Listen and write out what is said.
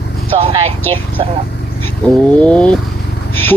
257 ซั่นน่ะ โอ้ ผู